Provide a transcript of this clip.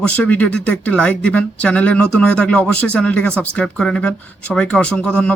অবশ্যই ভিডিওটিতে একটি লাইক দিবেন। চ্যানেলে নতুন হয়ে থাকলে অবশ্যই চ্যানেলটিকে সাবস্ক্রাইব করে নেবেন। সবাইকে অসংখ্য ধন্যবাদ।